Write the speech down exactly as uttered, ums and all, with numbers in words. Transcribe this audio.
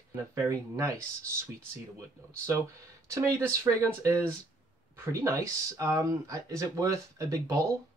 And a very nice sweet cedarwood note. So to me, this fragrance is pretty nice. Um, is it worth a big bottle?